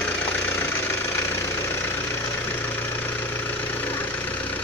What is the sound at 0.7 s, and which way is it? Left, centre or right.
Engine knocking, left.